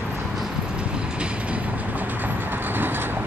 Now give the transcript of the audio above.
(no speech)